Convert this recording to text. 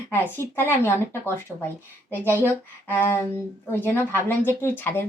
হ্যাঁ, শীতকালে আমি অনেকটা কষ্ট পাই। তো যাই হোক, ওই জন্য ভাবলাম যে একটু ছাদের।